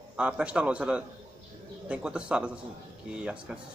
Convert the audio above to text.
A Pestalozzi, ela tem quantas salas assim que as crianças